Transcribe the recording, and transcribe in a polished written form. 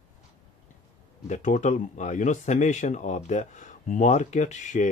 The total, summation of the market share.